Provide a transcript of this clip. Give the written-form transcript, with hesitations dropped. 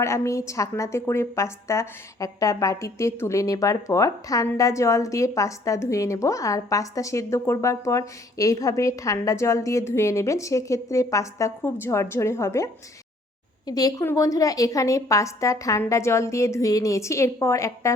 আমি ছাকনাতে করে পাস্তা একটা বাটিতে তুলে নেবার পর ঠান্ডা জল দিয়ে পাস্তা ধুয়ে নেব। আর পাস্তা সেদ্ধ করবার পর এইভাবে ঠান্ডা জল দিয়ে ধুয়ে নেবেন, সেক্ষেত্রে পাস্তা খুব ঝরঝরে হবে। দেখুন বন্ধুরা, এখানে পাস্তা ঠান্ডা জল দিয়ে ধুয়ে নিয়েছি। এরপর একটা